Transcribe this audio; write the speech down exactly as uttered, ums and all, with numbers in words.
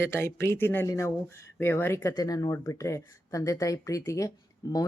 ತಾಯಿ ಪ್ರೀತಿನಲ್ಲಿ ನಾವು ವ್ಯಾವಹಾರಿಕತೆನ ನೋಡಿಬಿಟ್ರೆ ತಂದೆ ತಾಯಿ ಪ್ರೀತಿಗೆ ಮೌ.